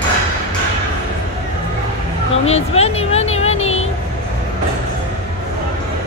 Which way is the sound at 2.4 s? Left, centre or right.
Left.